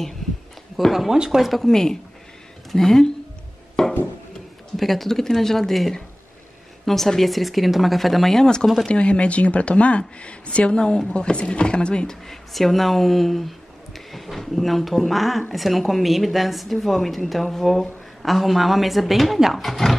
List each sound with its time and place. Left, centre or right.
0.8 s a woman's voice: centre
1.1 s speech: right
1.6 s speech: centre
3.8 s wood: left
4.7 s a woman's voice: centre
8.8 s speech: left
12.5 s a woman's voice: centre